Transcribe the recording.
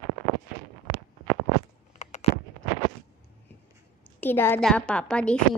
Tidak ada apa-apa di sini.